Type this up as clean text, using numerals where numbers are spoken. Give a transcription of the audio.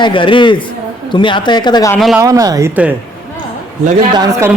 घरीच. तुम्ही आता एखादं गाणं लावा ना इथं, लगेच डान्स करून.